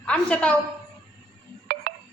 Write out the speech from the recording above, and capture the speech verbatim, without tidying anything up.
आमच्या ताव.